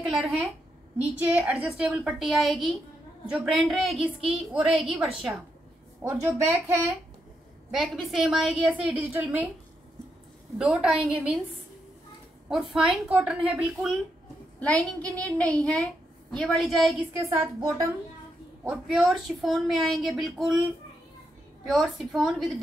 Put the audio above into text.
Colour है, नीचे adjustable पट्टी आएगी। जो ब्रांड रहेगी इसकी वो रहेगी वर्षा। और जो बैक है, बैक भी सेम आएगी ऐसे ही डिजिटल में, डॉट आएंगे मीन्स। और फाइन कॉटन है, बिल्कुल लाइनिंग की नीड नहीं है। ये वाली जाएगी इसके साथ बॉटम, और प्योर शिफॉन में आएंगे, बिल्कुल pure chiffon with.